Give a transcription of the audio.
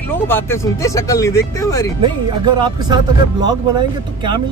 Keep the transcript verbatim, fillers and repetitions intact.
लोग बातें सुनते, शक्ल नहीं देखते हमारी। नहीं, अगर आपके साथ अगर ब्लॉग बनाएंगे तो क्या मिल।